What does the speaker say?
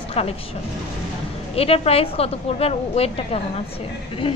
Collection. এটার price কত পড়বে আর ওয়েটটা কেমন আছে?